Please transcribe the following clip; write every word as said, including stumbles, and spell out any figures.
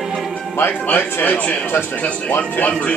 Mic, right channel, testing, one, two, three.